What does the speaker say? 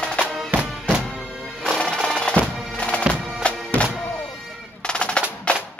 (no speech)